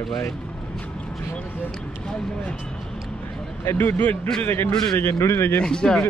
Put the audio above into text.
Bye. Do it again, do it again, do it again.